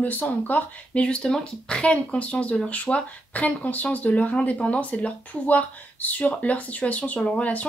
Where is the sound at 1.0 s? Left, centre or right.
Centre.